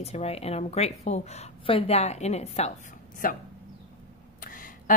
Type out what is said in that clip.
To write, and I'm grateful for that in itself. So.